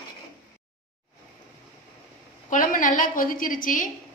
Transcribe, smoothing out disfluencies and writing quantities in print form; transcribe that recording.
குழம்பு நல்லா கொதிச்சிருச்சு.